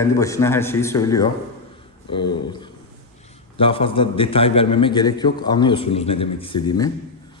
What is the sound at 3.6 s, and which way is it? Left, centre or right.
A man's voice, centre.